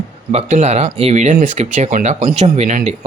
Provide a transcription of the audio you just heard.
భక్తులారా, ఈ వీడియోని మీరు స్కిప్ చేయకుండా కొంచెం వినండి.